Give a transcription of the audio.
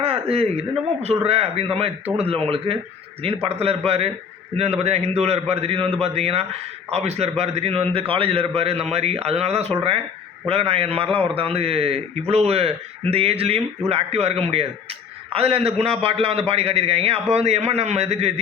அது என்னென்னமோ சொல்கிற அப்படின்ற மாதிரி தோணுதில்ல உங்களுக்கு. திடீர்னு படத்தில் இருப்பார், திடீர்னு வந்து பார்த்தீங்கன்னா ஹிந்துவில் இருப்பார், திடீர்னு வந்து பார்த்தீங்கன்னா ஆஃபீஸில் இருப்பார், திடீர்னு வந்து காலேஜில் இருப்பார். இந்த மாதிரி. அதனால தான் சொல்கிறேன், உலகநாயகன் மாதிரிலாம் ஒருத்தன் வந்து இவ்வளோ இந்த ஏஜ்லேயும் இவ்வளோ ஆக்டிவாக இருக்க முடியாது. அதில் இந்த குணா பாட்டெலாம் வந்து பாடி காட்டியிருக்காங்க. அப்போ வந்து எம்என்எம் எதுக்கு?